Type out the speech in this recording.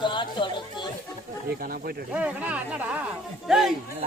சொல்றது. ஏய், என்னடா? டேய்.